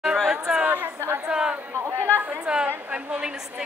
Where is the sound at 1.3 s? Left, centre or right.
Centre.